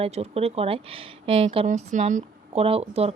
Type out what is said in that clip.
জোর করে করাই, কারণ স্নান করা দরকার।